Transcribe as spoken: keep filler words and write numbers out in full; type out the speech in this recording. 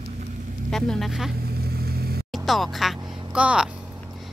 แป๊บหนึ่งนะคะ ต่อค่ะ ก็